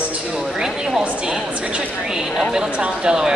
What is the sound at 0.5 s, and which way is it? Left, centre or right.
Speech, centre.